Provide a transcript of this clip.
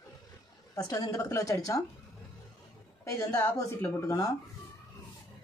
First வந்து இந்த பக்கத்தில் வச்சு அடித்தோம். இப்போ இது வந்து ஆப்போசிட்டில் போட்டுக்கணும்.